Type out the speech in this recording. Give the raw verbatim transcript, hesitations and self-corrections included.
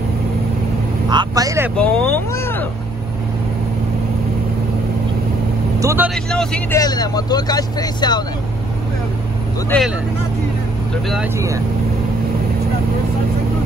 Rapaz, ele é bom, mano. Tudo originalzinho dele, né? Motor, caixa diferencial, né? Tudo dele, né? Turbinadinha.